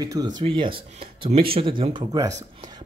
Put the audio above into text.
2 to 3 years to make sure that they don't progress.